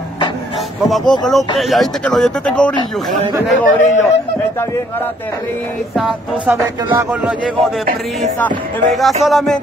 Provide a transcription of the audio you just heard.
Mamá, que lo que ya viste que los dientes tengo brillo. Que tengo brillo. Está bien, ahora te risa. Tú sabes que lo hago, lo llego deprisa. En Vega solamente.